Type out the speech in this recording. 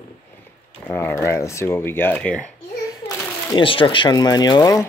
All right, let's see what we got here. The instruction manual.